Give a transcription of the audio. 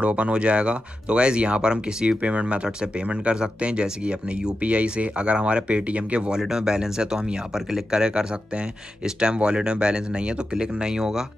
Open हो जाएगा। तो गाइज यहाँ पर हम किसी भी पेमेंट मेथड से पेमेंट कर सकते हैं, जैसे कि अपने यूपीआई से। अगर हमारे पेटीएम के वॉलेट में बैलेंस है तो हम यहाँ पर क्लिक कर सकते हैं। इस टाइम वॉलेट में बैलेंस नहीं है तो क्लिक नहीं होगा।